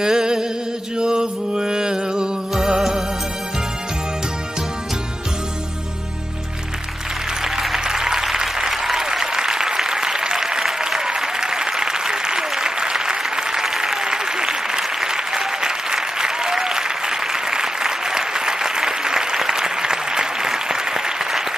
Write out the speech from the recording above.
Que yo vuelva.